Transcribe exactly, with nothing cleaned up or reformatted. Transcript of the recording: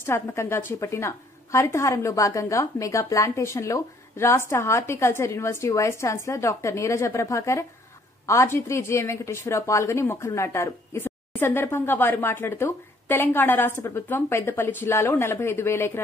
ప్రతిష్టాత్మకంగా చేపట్టిన హరితహారంలో భాగంగా మెగా ప్లాంటేషన్లో రాష్ట్ర horticulture university vice chancellor doctor Neeraja Prabhakar, R G three G M Venkateswararao పాల్గొని మొక్కలు నాటారు. ఈ సందర్భంగా వారు మాట్లాడుతూ తెలంగాణ రాష్ట్ర ప్రభుత్వం పెద్దపల్లి జిల్లాలో నలభై ఐదు వేల ఎకరాల.